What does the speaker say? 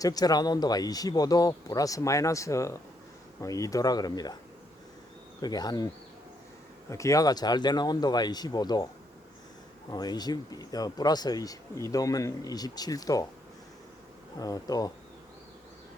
적절한 온도가 25도 플러스 마이너스 2도라 그럽니다. 그게 한 기화가 잘 되는 온도가 25도, 20, 플러스 2도면 27도, 또.